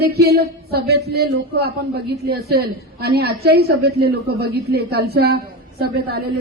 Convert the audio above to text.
देखील सभेतले लोक आपण बघितले असेल आणि आजच्याही सभेतले लोक बघितले, कालच्या सभेत आलेले.